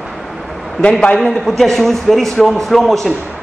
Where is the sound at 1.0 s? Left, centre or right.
Left.